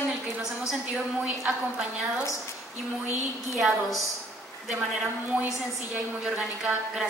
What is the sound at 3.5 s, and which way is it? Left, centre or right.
Speech, centre.